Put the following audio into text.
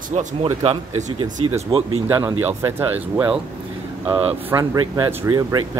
Lots more to come. As you can see, there's work being done on the Alfetta as well. Front brake pads, rear brake pads.